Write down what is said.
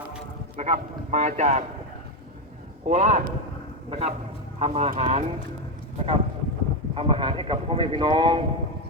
นะครับ มาจาก โคราชนะครับทำอาหาร นะครับ ทำอาหารให้กับพ่อแม่พี่น้อง